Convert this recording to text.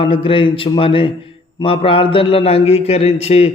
అనుగ్రహించమని, మా ప్రార్థనలను అంగీకరించి.